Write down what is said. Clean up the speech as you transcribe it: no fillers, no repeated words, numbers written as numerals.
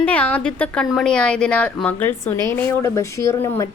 തന്റെ ആദ്യത്തെ കൺമണിയായതിനാൽ മകൾ സുനൈനയോട് ബഷീറിനും.